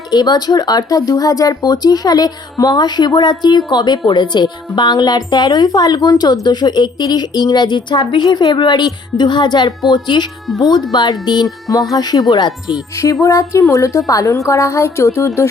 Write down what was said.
এবছর অর্থাৎ 2025 সালে মহাশিবরাত্রি কবে পড়েছে? বাংলার 13ই ফাল্গুন 1431, ইংরাজি 26শে ফেব্রুয়ারি 2025 বুধবার দিন মহাশিবরাত্রি। শিবরাত্রি মূলত পালন করা হয় চতুর্দশী।